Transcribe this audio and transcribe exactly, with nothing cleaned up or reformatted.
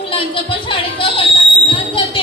मुलांचं पण शाळेचं करता करता जाते.